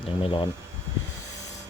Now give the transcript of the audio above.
ยังไม่ร้อน